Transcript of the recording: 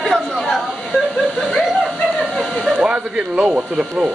Why is it getting lower to the floor?